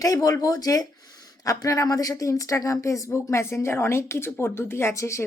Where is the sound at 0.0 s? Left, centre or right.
Left.